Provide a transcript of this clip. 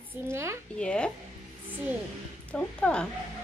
Né? E é? Sim. Então tá.